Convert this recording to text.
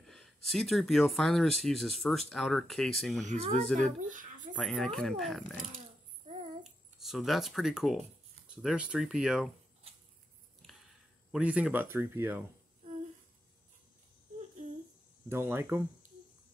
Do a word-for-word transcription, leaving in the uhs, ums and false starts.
C three P O finally receives his first outer casing when he's visited by Anakin and Padme. So that's pretty cool. So there's three P O. What do you think about three P O? Mm. Mm-mm. Don't like him?